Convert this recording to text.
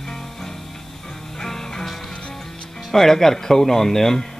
Alright, I've got a coat on them.